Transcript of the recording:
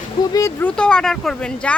খুবই দ্রুত অর্ডার করবেন। যার।